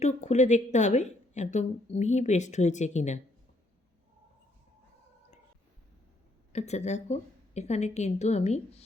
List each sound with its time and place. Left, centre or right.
0.0 s a woman's voice: left
6.5 s a woman's voice: left